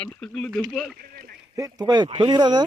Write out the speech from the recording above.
हे तू काय ठेवली का?